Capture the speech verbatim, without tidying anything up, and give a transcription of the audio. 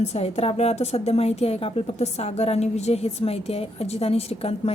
आहे. तर आपल्याला आता सध्या माहिती आहे का, आपल्याला फक्त सागर आणि विजय हेच माहिती आहे, अजित आणि श्रीकांत माहिती.